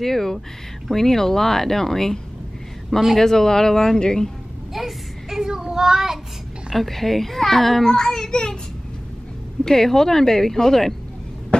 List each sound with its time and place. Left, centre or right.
0.0 s a child's voice: centre
3.2 s a child's voice: centre
4.7 s child singing: centre
6.7 s a child's voice: centre; by 8.5 s left
9.7 s a child's voice: centre